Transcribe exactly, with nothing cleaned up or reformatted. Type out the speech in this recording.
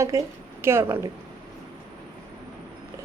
എനിക്ക് ഓർമ്മയുണ്ട്.